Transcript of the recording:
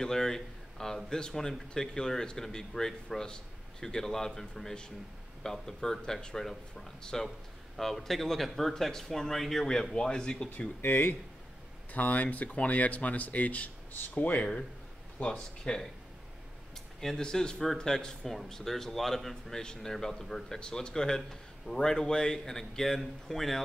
This one in particular is going to be great for us to get a lot of information about the vertex right up front. So we'll take a look at vertex form right here. We have y is equal to a times the quantity x minus h squared plus k. And this is vertex form, so there's a lot of information there about the vertex. So let's go ahead right away and again point out